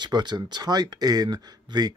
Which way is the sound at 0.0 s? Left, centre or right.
Right.